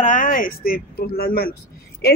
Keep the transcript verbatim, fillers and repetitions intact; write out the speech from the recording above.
Este, pues, las manos.